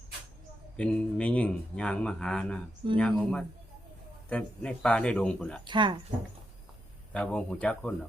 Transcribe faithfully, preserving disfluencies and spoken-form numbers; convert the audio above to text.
เป็นแม่ยิ่งย่างมาหานะ อืม ย่างออกมาแต่ในป่าในดงพุ่นล่ะ ค่ะ แต่บ่ฮู้จักคนหรอก